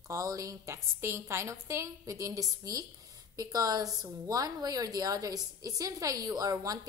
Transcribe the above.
Calling, texting kind of thing within this week, because one way or the other, it seems like you are wanting.